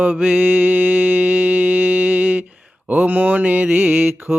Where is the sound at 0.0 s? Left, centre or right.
Right.